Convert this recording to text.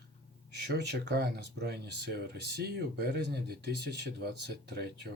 Що чекає на Збройні Сили Росії у березні 2023